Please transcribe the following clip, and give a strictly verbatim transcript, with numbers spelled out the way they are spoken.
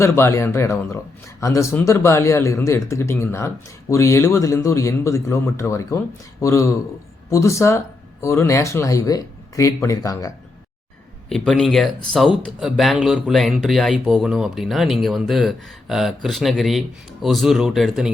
சுந்தர்பாலியான்ற இடம் வந்துடும். அந்த சுந்தர்பாலியாவிலிருந்து எடுத்துக்கிட்டிங்கன்னா ஒரு எழுபதுலேருந்து ஒரு எண்பது கிலோமீட்டர் வரைக்கும் ஒரு புதுசாக ஒரு national highway create பண்ணியிருக்காங்க. இப்போ நீங்கள் சவுத் பெங்களூருக்குள்ளே என்ட்ரி ஆகி போகணும் அப்படின்னா நீங்கள் வந்து அஹ், கிருஷ்ணகிரி, ஒசூர் ரூட் எடுத்து நீங்கள்.